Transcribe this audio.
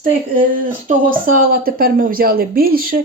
З того сала, тепер ми взяли більше.